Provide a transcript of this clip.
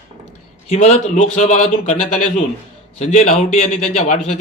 ही मदत लोकसहभागातून करण्यात आली असून संजय लाहोटी यांनी त्यांच्या वाढदिवसाच्या.